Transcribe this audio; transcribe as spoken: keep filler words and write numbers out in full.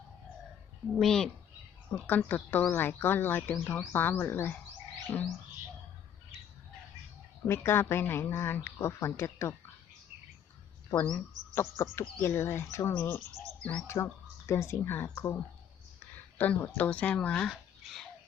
เมฆ ก้อนโตๆหลายก้อนลอยเต็มท้องฟ้าหมดเลย ไม่กล้าไปไหนนานกลัวฝนจะตก ฝนตกกับทุกเย็นเลยช่วงนี้นะช่วงเดือนสิงหาคม ต้นหัวโตแซ่ม้า